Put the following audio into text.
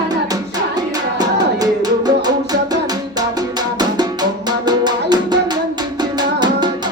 ఏరులో ఔషధాన్ని దాచిన, కొమ్మను ఆయుధం అందించిన.